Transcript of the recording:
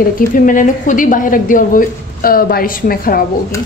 रखी, फिर मैंने खुद ही बाहर रख दिया और वो बारिश में ख़राब हो गई।